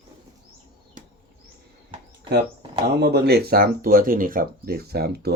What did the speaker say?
ครับ เอามาเบิ่งเลข 3 ตัวที่นี่ครับ เลข 3 ตัว